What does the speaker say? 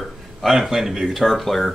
I didn't claim to be a guitar player.